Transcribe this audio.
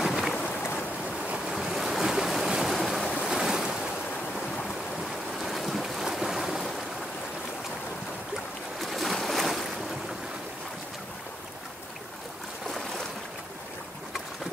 (no speech)